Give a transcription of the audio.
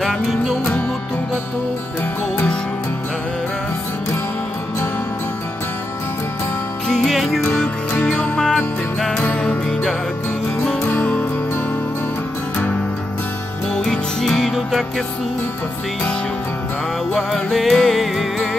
波の音が遠くて鼓鐘鳴らす。消えゆく日を待って涙ぐむ。もう一度だけスーパーステーション回れ。